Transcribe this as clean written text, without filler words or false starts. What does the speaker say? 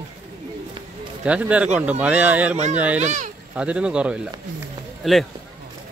അത്യാവശ്യം തിരക്കുണ്ട്. മഴയായാലും മഞ്ഞായാലും അതിനൊന്നും കുറവില്ല അല്ലേ?